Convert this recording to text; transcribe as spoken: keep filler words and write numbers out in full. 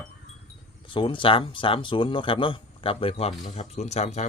ศูนย์สามสามศูนย์เนาะครับเนาะกลับไปพร้อมนะครับศูนย์สามสาม